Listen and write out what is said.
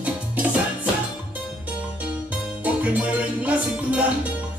Salsa, porque mueven la cintura.